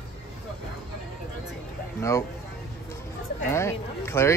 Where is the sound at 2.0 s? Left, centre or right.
Centre.